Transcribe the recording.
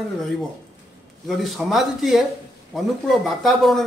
ରହିବ, ଯଦି ସମାଜଟିଏ ଅନୁକୂଳ ବାତାବରଣରେ।